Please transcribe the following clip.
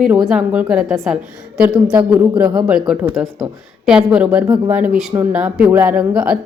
रोज आंघोळ करत असाल तर तुमचा गुरुग्रह बळकट होत असतो. त्याचबरोबर भगवान विष्णूंना पिवळा रंग.